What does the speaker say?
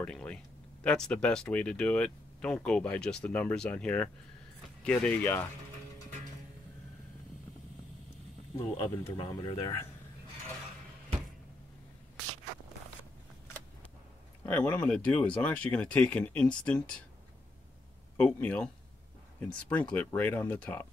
Accordingly. That's the best way to do it. Don't go by just the numbers on here. Get a little oven thermometer there. All right, what I'm going to do is I'm actually going to take an instant oatmeal and sprinkle it right on the top.